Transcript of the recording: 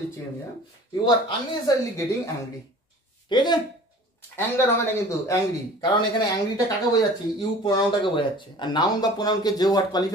দিচ্ছি আমি। You are unnecessarily getting angry, ঠিক আছে? অ্যাঙ্গার হবে না কিন্তু, অ্যাংরি, কারণ এখানে অ্যাংরিটা কাকে বোঝাচ্ছে? You প্রোনাউনটাকে বোঝাচ্ছে। আর নাউন বা প্রোনাউনকে যে ওয়ার্ড কোয়ালিফাই।